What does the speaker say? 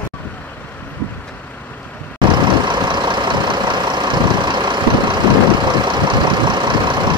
(no speech)